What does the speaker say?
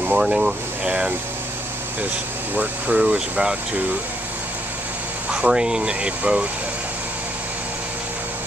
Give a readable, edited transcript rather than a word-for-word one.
Morning, and this work crew is about to crane a boat.